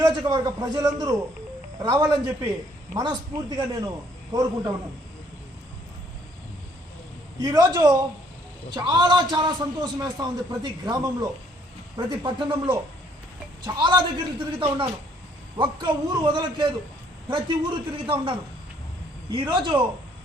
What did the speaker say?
నియోజకవర్గ ప్రజలందరూ రావాలని చెప్పి మనస్ఫూర్తిగా నేను కోరుకుంటా ఉన్నాను. ఈరోజు చాలా చాలా సంతోషం వేస్తూ ఉంది. ప్రతి గ్రామంలో, ప్రతి పట్టణంలో చాలా దగ్గర తిరుగుతూ ఉన్నాను. ఒక్క ఊరు వదలట్లేదు, ప్రతి ఊరు తిరుగుతూ ఉన్నాను. ఈరోజు.